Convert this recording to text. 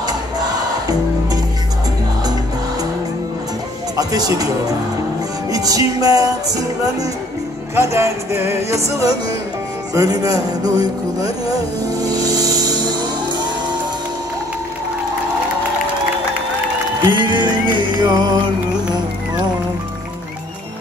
Ateş ediyor. İçime atılanı, kaderde yazılanı, bölünen uykuları. Bilmiyorlar.